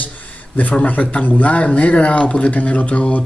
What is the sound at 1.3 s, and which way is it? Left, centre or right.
Speech, left.